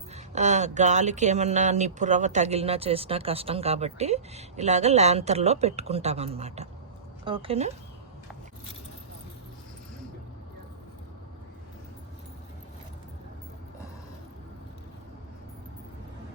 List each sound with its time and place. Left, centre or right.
0.1 s speech: right